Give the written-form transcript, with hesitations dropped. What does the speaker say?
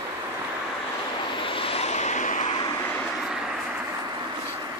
(no speech)